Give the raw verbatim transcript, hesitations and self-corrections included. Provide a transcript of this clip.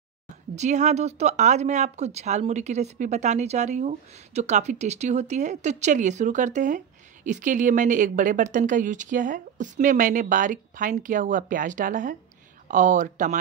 जी हाँ दोस्तों, आज मैं आपको झालमुरी की रेसिपी बताने जा रही हूँ जो काफ़ी टेस्टी होती है। तो चलिए शुरू करते हैं। इसके लिए मैंने एक बड़े बर्तन का यूज किया है, उसमें मैंने बारीक फाइन किया हुआ प्याज डाला है और टमाटर।